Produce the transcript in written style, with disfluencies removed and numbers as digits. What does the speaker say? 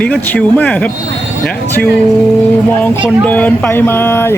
นี่ก็ชิลมากครับนะชิล มองคนเดินไปมา